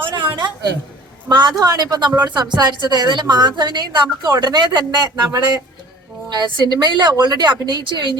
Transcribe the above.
മാധവാണ് ഇപ്പൊ നമ്മളോട് സംസാരിച്ചത്. ഏതായാലും മാധവിനെയും നമുക്ക് ഉടനെ തന്നെ നമ്മുടെ സിനിമയിൽ ഓൾറെഡി അഭിനയിച്ചു കഴിഞ്ഞു.